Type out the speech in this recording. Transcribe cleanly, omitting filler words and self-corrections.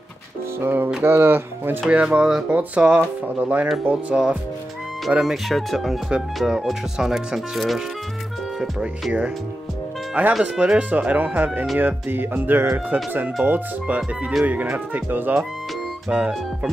So we gotta, once we have all the bolts off, all the liner bolts off, gotta make sure to unclip the ultrasonic sensor clip right here. I have a splitter, so I don't have any of the under clips and bolts, but if you do, you're gonna have to take those off. But for